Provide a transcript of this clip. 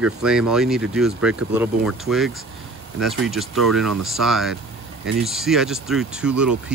Flame, all you need to do is break up a little bit more twigs, and that's where you just throw it in on the side. And you see I just threw two little